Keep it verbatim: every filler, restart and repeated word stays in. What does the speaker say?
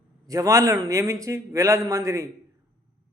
జవాన్లను నియమించి వేలాది మందిని.